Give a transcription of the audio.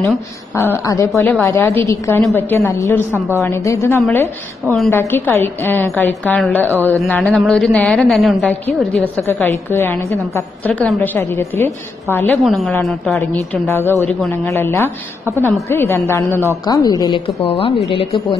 അതേപോലെ വരാതിരിക്കാനും പറ്റിയ നല്ലൊരു സംഭവമാണിത്. ഇത് നമ്മൾ ഉണ്ടാക്കി കഴിക്കാനുള്ള ഒന്നാണ്. നമ്മളൊരു നേരം തന്നെ ഉണ്ടാക്കി ഒരു ദിവസമൊക്കെ കഴിക്കുകയാണെങ്കിൽ നമുക്ക് അത്രയ്ക്ക് നമ്മുടെ ശരീരത്തിൽ പല ഗുണങ്ങളാണ് കേട്ടോ അടങ്ങിയിട്ടുണ്ടാവുക, ഒരു ഗുണങ്ങളല്ല. അപ്പൊ നമുക്ക് ഇതെന്താണെന്ന് നോക്കാം. വീഡിയോയിലേക്ക് പോവാം. വീഡിയോയിലേക്ക് പോകുന്ന